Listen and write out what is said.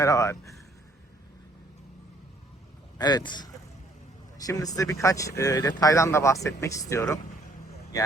Var. Evet. Şimdi size birkaç detaydan da bahsetmek istiyorum.